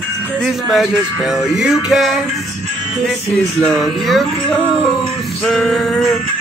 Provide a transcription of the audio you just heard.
This magic spell you cast. This is love, you're closer.